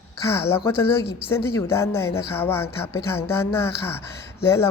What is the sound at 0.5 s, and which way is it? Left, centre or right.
A woman's voice, centre.